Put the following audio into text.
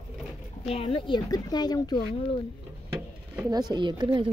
Gà nó ỉa cứt ngay trong chuồng nó luôn. Thì nó sẽ ỉa cứt ngay trong.